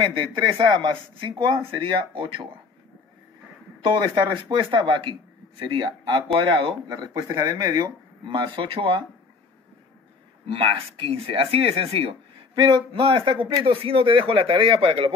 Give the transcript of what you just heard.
3A más 5A sería 8A. Toda esta respuesta va aquí. Sería A cuadrado, la respuesta es la del medio, más 8A más 15. Así de sencillo. Pero nada está completo si no te dejo la tarea para que lo